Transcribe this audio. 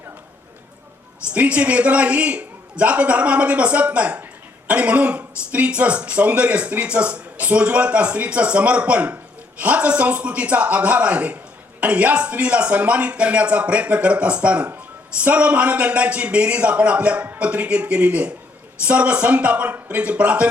स्त्रीची वेदना ही जात धर्मामध्ये बसत नाही आणि म्हणून स्त्रीचं सौंदर्य, स्त्रीचं सोज्वळता, स्त्रीचं समर्पण हाच संस्कृतीचा आधार आहे. आणि या स्त्रीला सन्मानित करण्याचा प्रयत्न करत असताना सर्व मानदंडांची बेरीज आपण आपल्या पत्रिकेत केलेली आहे. सर्व संत आपण त्यांची प्राथमिक.